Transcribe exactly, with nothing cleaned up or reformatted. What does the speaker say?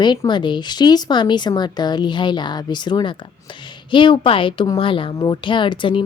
कमेंटमध्ये श्री स्वामी समर्थ लिहायला विसरू नका. हे उपाय तुम्हाला मोठ्या अडचणी.